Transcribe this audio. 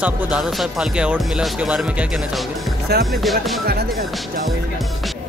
आपको दादा साहेब फाल्के अवार्ड मिला, उसके बारे में क्या कहना चाहोगे? सर, आपने देवा तुम्हें गाना देखा जाओ।